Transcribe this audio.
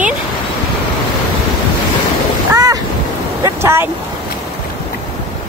Ah! Riptide.